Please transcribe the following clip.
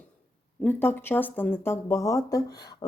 Не так часто, не так багато.